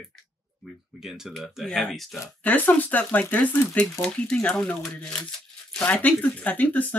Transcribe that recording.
We get into the heavy stuff. There's some stuff, like there's this big bulky thing. I don't know what it is. But I think the